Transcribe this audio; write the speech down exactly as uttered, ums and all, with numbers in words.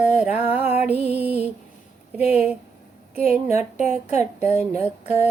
રાડી રે, કે નટખટ નખ.